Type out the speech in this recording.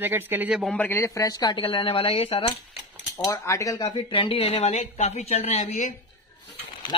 Jackets के लीजिए, bomber के लीजिए, फ्रेश का आर्टिकल रहने वाला है ये सारा। और आर्टिकल काफी ट्रेंडी रहने वाले हैं, काफी चल रहे हैं अभी ये।